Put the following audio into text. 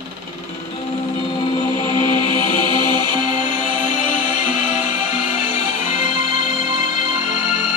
(no speech)